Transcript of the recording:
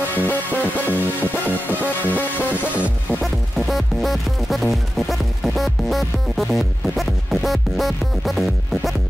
(no speech)